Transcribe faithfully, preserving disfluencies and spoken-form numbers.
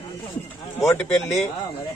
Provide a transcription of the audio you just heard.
Kotipalli.